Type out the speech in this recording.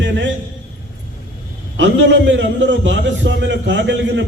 అందులో మీరు అందరూ భాగస్వాములు కాగలిగిన.